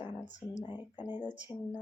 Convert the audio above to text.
Channels ఉన్నాయి. కానీ ఏదో చిన్న.